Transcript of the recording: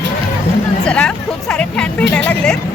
चला, खूप सारे फॅन भेटायला लागले.